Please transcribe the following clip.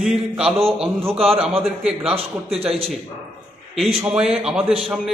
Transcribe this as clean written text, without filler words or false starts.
কালো অন্ধকার আমাদেরকে গ্রাস করতে চাইছে। এই সময়ে আমাদের সামনে।